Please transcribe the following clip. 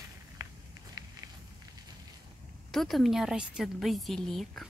Тут у меня растет базилик.